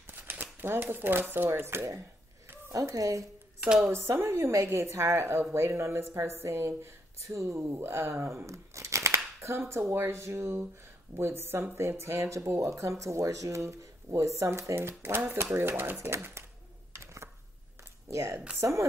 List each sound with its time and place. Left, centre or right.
0.0 s shuffling cards: right
1.3 s speech: right
2.7 s speech: right
3.8 s speech: right
4.1 s a woman's voice: right
14.8 s speech: right
17.0 s a sound: right
18.0 s speech: right